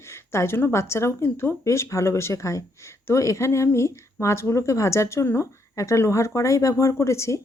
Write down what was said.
তাই জন্য বাচ্চারাও কিন্তু বেশ ভালোবেসে খায়। তো এখানে আমি মাছগুলোকে ভাজার জন্য একটা লোহার কড়াই ব্যবহার করেছি।